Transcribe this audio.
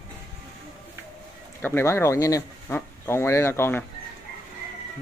Cặp này bán rồi nha anh em. Đó, còn ngoài đây là còn nè.